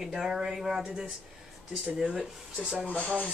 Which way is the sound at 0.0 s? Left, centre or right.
Centre.